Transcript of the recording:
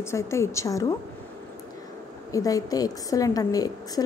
అయితే ఇచ్చారు. ఇదైతే ఎక్సలెంట్ అండి, ఎక్సలెంట్.